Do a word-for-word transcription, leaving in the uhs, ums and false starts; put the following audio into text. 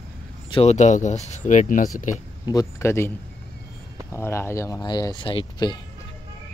चौदह अगस्त, वेडनेसडे, बुध का दिन और आज हम आए हैं साइट पे।